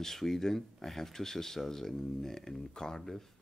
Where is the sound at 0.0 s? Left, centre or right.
Centre.